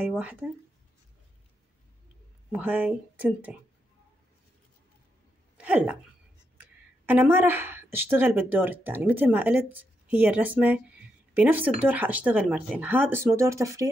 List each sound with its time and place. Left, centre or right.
0.0 s speech: centre
2.5 s speech: centre
5.6 s a woman's voice: centre